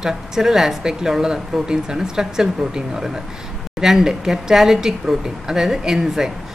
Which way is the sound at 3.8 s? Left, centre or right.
Centre.